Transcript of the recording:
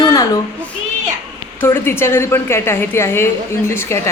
घेऊन आलो. थोडं तिच्या घरी पण कॅट आहे, ती आहे इंग्लिश कॅट.